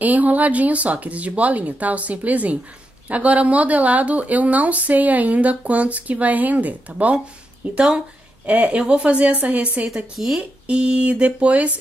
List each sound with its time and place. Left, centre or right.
0.0 s speech: right
10.1 s speech: centre
10.7 s speech: right